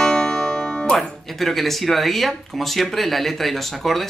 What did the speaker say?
Bueno, espero que les sirva de guía. Como siempre, la letra y los acordes.